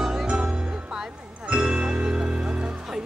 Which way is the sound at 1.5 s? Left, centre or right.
Right.